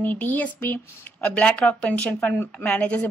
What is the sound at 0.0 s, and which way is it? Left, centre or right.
A woman's voice, left.